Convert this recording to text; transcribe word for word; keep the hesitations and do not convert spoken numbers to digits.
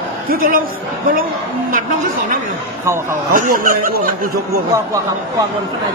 คือตกลงตกลงหมัดน้องที่เขานั่นเนี่ย เข้าเข้า เขาอ้วกเลยอ้วกนะผู้ชกอ้วก กลัวกลัวครับกลัวคนข้างใน